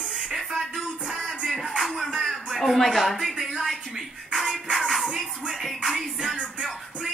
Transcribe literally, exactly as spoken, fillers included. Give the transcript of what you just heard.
If I do time, then who am I? But Oh my god. I think they like me. Clean pair of sneaks with a designer belt.